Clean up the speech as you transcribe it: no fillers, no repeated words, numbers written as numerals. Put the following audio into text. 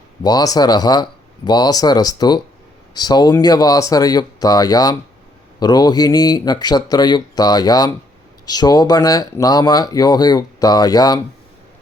வாசரஹ வாசரஸ்து சௌமியவாசரயுக்தாயாம் ரோஹிணி நக்ஷத்திரயுக்தாயாம் சோபன நாம யோகயுக்தாயாம்.